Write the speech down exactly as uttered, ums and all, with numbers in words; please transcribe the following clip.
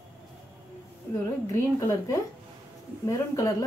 இது ஒரு க்ரீன் கலருக்கு மெரூன் கலரில்.